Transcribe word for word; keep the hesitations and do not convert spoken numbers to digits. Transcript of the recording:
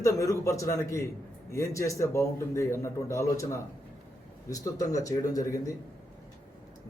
మెరుగుపరచడానికి ఏం చేస్తే బాగుంటుంది అన్నటువంటి ఆలోచన విస్తృతంగా చేయడం జరిగింది.